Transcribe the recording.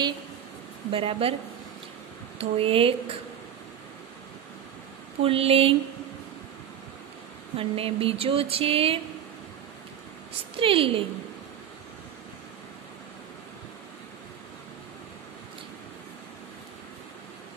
બરાબર? તો એક પુલ્લિંગ અને બીજો છે સ્ત્રીલિંગ.